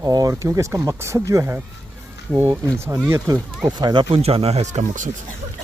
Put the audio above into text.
और क्योंकि इसका मकसद जो है वो इंसानियत को फ़ायदा पहुंचाना है इसका मकसद।